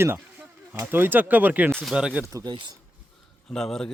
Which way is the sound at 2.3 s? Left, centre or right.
Right.